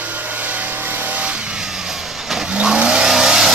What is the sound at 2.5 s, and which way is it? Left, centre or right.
Vehicle, centre.